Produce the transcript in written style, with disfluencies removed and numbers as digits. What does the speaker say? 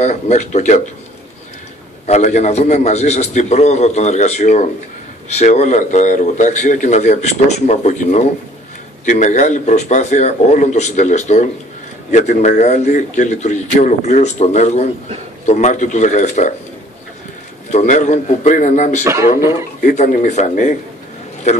Μέχρι το Κέτο. Αλλά για να δούμε μαζί σας την πρόοδο των εργασιών σε όλα τα εργοτάξια και να διαπιστώσουμε από κοινού τη μεγάλη προσπάθεια όλων των συντελεστών για την μεγάλη και λειτουργική ολοκλήρωση των έργων το Μάρτιο του 2017. Των έργων που πριν 1,5 χρόνο ήταν ημιθανοί.